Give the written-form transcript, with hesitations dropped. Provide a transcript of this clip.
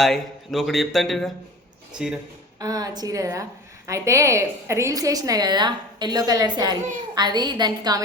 Hi, నువ్వు ఒకటి చెప్తా అంటే చీర. చీరదా? అయితే రీల్స్ చేసిన కదా, ఎల్లో కలర్ శారీ, అది దానికి కామెంట్.